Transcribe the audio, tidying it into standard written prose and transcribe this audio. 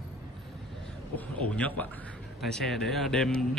Ồ nhớt quá. Tay xe để đêm.